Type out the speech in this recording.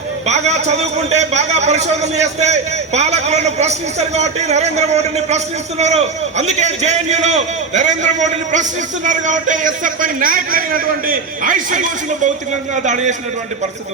బాగా చదువుకుంటే, బాగా పరిశోధన చేస్తే పాలకులను ప్రశ్నిస్తారు కాబట్టి నరేంద్ర మోడీని ప్రశ్నిస్తున్నారు. అందుకే జేఎన్యూలో నరేంద్ర మోడీని ప్రశ్నిస్తున్నారు కాబట్టి ఎస్ఎఫ్ఐ నాయకులైనటువంటి ఆయుష్ ఘోష్ను భౌతికంగా దాడి చేసినటువంటి పరిస్థితి.